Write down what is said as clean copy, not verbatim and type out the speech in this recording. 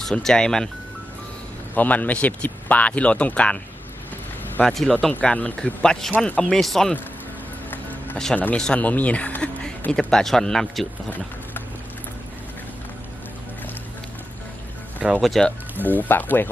สนใจมัน เพราะมันไม่ใช่ที่ปลาที่เราต้องการ ปลาที่เราต้องการมันคือปลาช่อนอเมซอน ปลาช่อนอเมซอนบ่มีนะ มีแต่ปลาช่อนน้ำจืดนะครับเนาะ เราก็จะบูปากกล้วยเขา